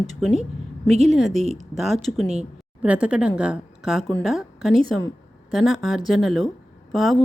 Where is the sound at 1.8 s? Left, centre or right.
Centre.